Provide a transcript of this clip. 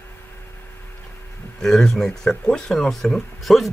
Різниця косинусів, ну, щось.